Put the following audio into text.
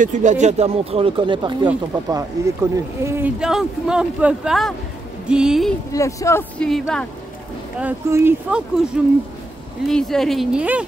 Tu l'as déjà montré, on le connaît par cœur, ton papa, il est connu. Et donc mon papa dit la chose suivante, qu'il faut que les araignées.